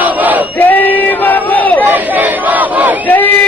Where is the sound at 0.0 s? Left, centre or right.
Right.